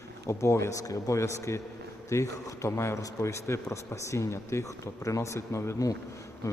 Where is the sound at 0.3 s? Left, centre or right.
Left.